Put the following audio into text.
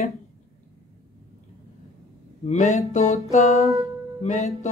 मैं तोता, मैं।